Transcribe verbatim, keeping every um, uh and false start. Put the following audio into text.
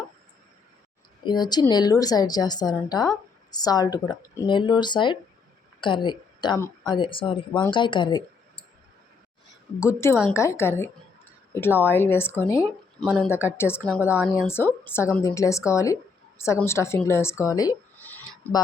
ఇది వచ్చి నెల్లూరు సైడ్ చేస్తారంట. సాల్ట్ కూడా నెల్లూరు సైడ్ కర్రీ, అదే సారీ వంకాయ కర్రీ, గుత్తి వంకాయ కర్రీ. ఇట్లా ఆయిల్ వేసుకొని మనం ఇంత కట్ చేసుకున్నాం కదా ఆనియన్స్, సగం దీంట్లో వేసుకోవాలి, సగం స్టఫింగ్లో వేసుకోవాలి. బాగా.